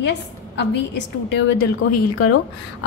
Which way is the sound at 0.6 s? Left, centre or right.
Left.